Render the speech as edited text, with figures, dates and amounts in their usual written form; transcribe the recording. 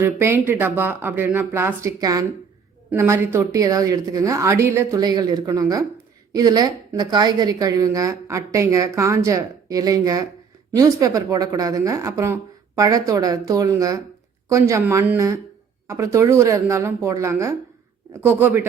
ஒரு பெயிண்ட்டு டப்பா அப்படின்னா பிளாஸ்டிக் can, இந்த மாதிரி தொட்டி ஏதாவது எடுத்துக்கோங்க. அடியில் துளைகள் இருக்கணுங்க. இதில் இந்த காய்கறி கழிவுங்க, அட்டைங்க, காஞ்ச இலைங்க, நியூஸ் பேப்பர் போடக்கூடாதுங்க. அப்புறம் பழத்தோட தோலுங்க, கொஞ்சம் மண், அப்புறம் தொழு உரம் இருந்தாலும் போடலாங்க. கொக்கோபீட்.